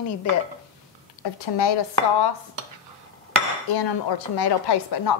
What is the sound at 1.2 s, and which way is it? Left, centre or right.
Speech, left.